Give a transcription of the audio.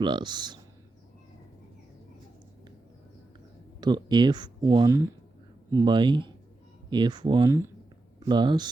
Plus. তো F1 by F1 plus.